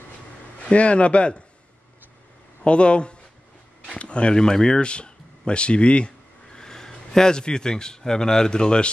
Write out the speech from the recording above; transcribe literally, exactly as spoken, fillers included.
Yeah, not bad. Although, I'm gonna do my mirrors, my C B. Yeah, there's a few things I haven't added to the list.